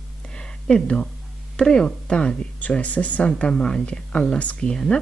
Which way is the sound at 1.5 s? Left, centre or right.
Centre.